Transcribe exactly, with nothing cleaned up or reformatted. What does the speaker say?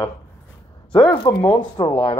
So there's the monster line.